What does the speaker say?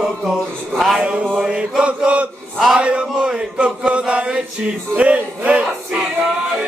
Kokot, ajo moje kokot, ajo moje kokot najväčší, hej, hej.